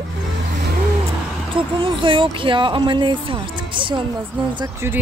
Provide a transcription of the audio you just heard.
Topumuz da yok ya ama neyse artık bir şey olmaz. Ne olacak, yürüyelim.